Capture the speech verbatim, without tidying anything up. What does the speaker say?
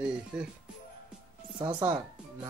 Eh, eh. Sasa na.